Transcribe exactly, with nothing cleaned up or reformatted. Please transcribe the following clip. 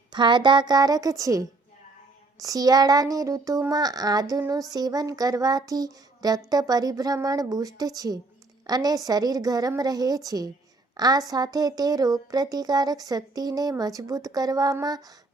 ફાયદાકારક છે. શિયાળાની ઋતુમાં આદુનું સેવન કરવાથી રક્ત પરિભ્રમણ બૂસ્ટ છે અને શરીર ગરમ રહે છે. આ સાથે તે રોગપ્રતિકારક શક્તિને મજબૂત કરવામાં.